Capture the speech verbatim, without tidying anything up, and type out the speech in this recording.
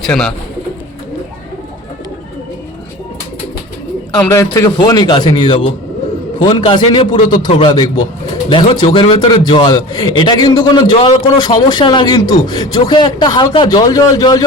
না। আমরা এর থেকে ফোনই কাছে নিয়ে যাব, ফোন কাছে নিয়ে পুরো তো থোবড়া দেখবো। দেখো চোখের ভেতরে জল, এটা কিন্তু কোনো জল কোনো সমস্যা না, কিন্তু চোখে একটা হালকা জল জল জল।